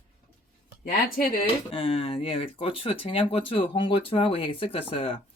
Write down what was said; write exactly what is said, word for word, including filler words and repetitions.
야채를 어, 예, 고추, 청양고추, 홍고추하고 이렇게 섞어서.